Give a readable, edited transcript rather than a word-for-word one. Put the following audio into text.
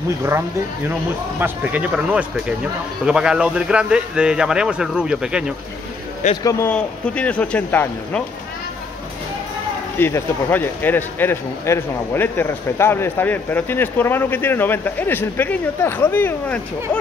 Muy grande y uno muy más pequeño, pero no es pequeño, porque para que al lado del grande le llamaríamos el rubio pequeño. Es como, tú tienes 80 años, ¿no? Y dices tú, pues oye, eres un abuelete respetable, está bien, pero tienes tu hermano que tiene 90, eres el pequeño, estás jodido, macho.